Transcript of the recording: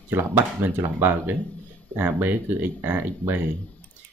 ចន្លោះបិទមិនចន្លោះបើកទេ AB គឺ XA XB។